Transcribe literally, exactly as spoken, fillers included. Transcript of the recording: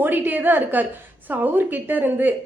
ஓடிட்டே தான் இருக்கார். ஸோ அவர்கிட்ட இருந்து.